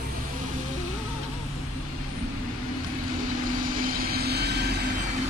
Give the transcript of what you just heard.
(no speech)